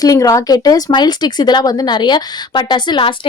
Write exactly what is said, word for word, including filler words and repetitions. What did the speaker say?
Rocket, smile sticks, இதெல்லாம் வந்து நிறைய பட்டாசு லாஸ்ட்.